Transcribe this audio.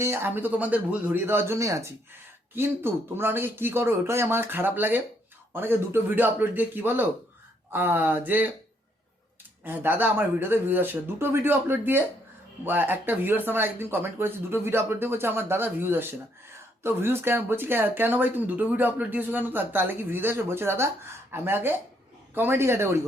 আমি তো তোমাদের ভুল ধরিয়ে দেওয়ার জন্যই আছি, কিন্তু তোমরা অনেকে কী করো ওটাই আমার খারাপ লাগে। অনেকে দুটো ভিডিও আপলোড দিয়ে কী বলো যে হ্যাঁ দাদা আমার ভিডিওতে ভিউজ আসছে না। দুটো ভিডিও আপলোড দিয়ে, বা একটা ভিউয়ার্স আমার একদিন কমেন্ট করেছে, দুটো ভিডিও আপলোড দিয়ে বলছে আমার দাদা ভিউজ আসছে না। তো ভিউজ কেন বলছি, কেন ভাই তুমি দুটো ভিডিও আপলোড দিয়েছো কেন, তাহলে কি ভিউজ আসবে? বলছে দাদা আমি আগে কমেডি ক্যাটাগরি।